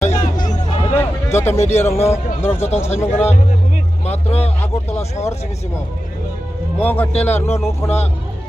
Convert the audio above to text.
Joto media rokno norok joto saimangkhana matro Agartala শহর simi simo mo wngkha trailer no nukkhana.